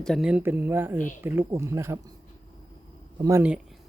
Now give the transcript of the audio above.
จะเน้นเป็นว่าเป็นลูกอมนะครับ ประมาณนี้